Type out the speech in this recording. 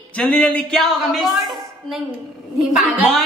जल्दी जल्दी, क्या होगा मिस? नहीं।